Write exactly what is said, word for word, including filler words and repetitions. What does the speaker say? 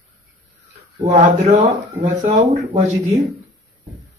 وعذراء وثور وجدي.